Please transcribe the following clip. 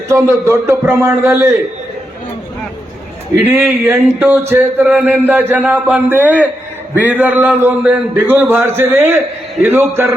ಇಷ್ಟೊಂದು ದೊಡ್ಡ ಪ್ರಮಾಣದಲ್ಲಿ ಇಡೀ 8 ಕ್ಷೇತ್ರದಿಂದ ಜನ ಬಂದು ಬೀದರ್ಲಲ್ಲಿ ಒಂದೇನು ಬಿಗುಲ್ ಬಾರಿಸಿರಿ. ಇದು.